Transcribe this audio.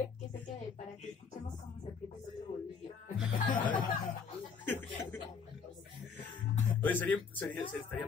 Que se quede para que escuchemos cómo se aprieta el otro bolillo. Oye, estaría.